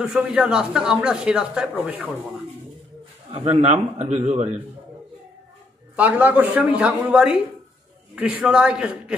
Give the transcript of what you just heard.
200 metre রাস্তা, আমরা সে রাস্তায় প্রবেশ করব না। আপনার নাম আর বিগ্রহ বাড়ির? পাগলা গোস্বামী ঠাকুরবাড়ি, কৃষ্ণরায়।